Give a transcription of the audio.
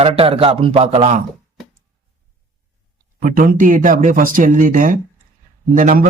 கரெக்டாக இருக்கா அப்படின்னு பார்க்கலாம். இப்போ 28 அப்படியே ஃபஸ்ட்டு எழுதிட்டேன். இந்த நம்பர்.